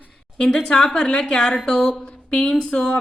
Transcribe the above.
இந்த சாப்பரில் கேரட்டோ பீன்ஸோ.